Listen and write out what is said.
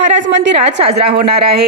महाराज मंदिरात साजरा होणार आहे.